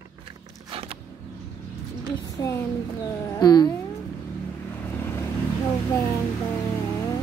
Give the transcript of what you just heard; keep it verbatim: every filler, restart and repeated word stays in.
December. Mm. November.